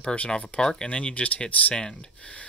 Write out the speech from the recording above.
Person off a park, and then you just hit send.